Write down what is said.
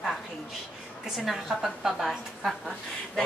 Package. Kasi nakakapagpabata.